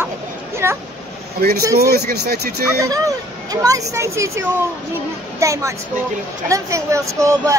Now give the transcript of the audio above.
You know. Are we going to score? Is it going to stay 2-2? I don't know. It might stay 2-2 or they might score. I don't think we'll score, but.